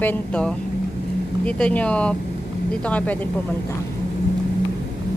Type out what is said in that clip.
To. Dito kayo pwedeng pumunta.